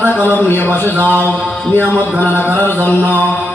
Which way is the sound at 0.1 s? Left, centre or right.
Left.